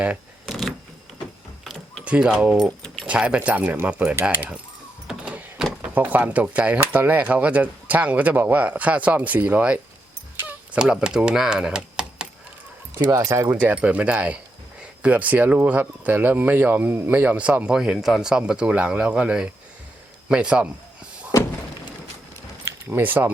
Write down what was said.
ที่เราใช้ประจำเนี่ยมาเปิดได้ครับ เพราะความตกใจครับ ตอนแรกเขาก็จะช่างก็จะบอกว่าค่าซ่อม 400สำหรับประตูหน้านะครับ ที่ว่าใช้กุญแจเปิดไม่ได้ เกือบเสียรู้ครับ แต่เริ่มไม่ยอมซ่อมเพราะเห็นตอนซ่อมประตูหลังแล้วก็เลย ไม่ซ่อม ไม่ซ่อม